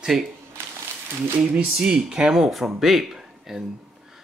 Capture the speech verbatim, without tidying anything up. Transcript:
Take the A B C camo from Bape and